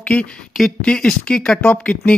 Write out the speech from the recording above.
की कि इसकी कट ऑफ कितनी।